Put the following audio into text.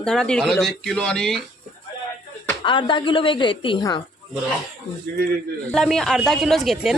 धणा 1.5 kilo. हळद 1 kilo आणि अर्धा किलो वेगळे ती. हां. बरोबर. मी अर्धा किलोच घेतले.